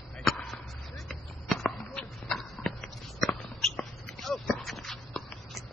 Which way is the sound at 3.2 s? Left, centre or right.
Centre.